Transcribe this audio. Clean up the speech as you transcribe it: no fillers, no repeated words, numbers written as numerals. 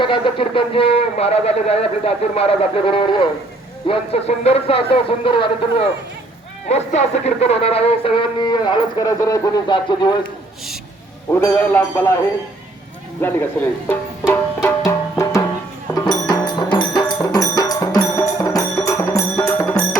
कीर्तन जे महाराज आलेले आहे, आपले दातीर महाराज आपल्या बरोबर यांचं सुंदरसं असं सुंदर वाणीतून मस्त असं कीर्तन होणार आहे. सगळ्यांनी आळस करायचं नाही कोणी. आजचे दिवस उद्या जरा लांबपला आहे. झाली का सगळी?